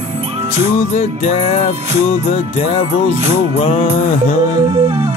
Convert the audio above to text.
To the death, to the devils will run.